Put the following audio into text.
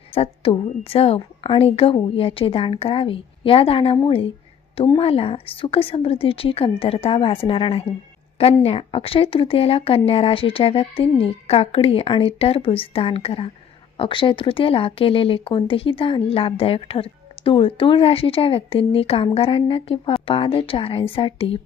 सत्तू, जव आणि गहू याचे दान करावे. या दानामुळे तुम्हाला सुखसमृद्धीची कमतरता भासणार नाही. कन्या. अक्षय तृतीयेला कन्या राशीच्या व्यक्तींनी काकडी आणि टरबूज दान करा. अक्षय तृतीयेला केलेले कोणतेही दान लाभदायक ठरते. तूळ. तूळ राशीच्या व्यक्तींनी कामगारांना किंवा पादचाऱ्यांसाठी.